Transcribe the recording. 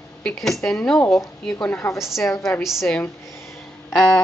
because they know you're going to have a sale very soon.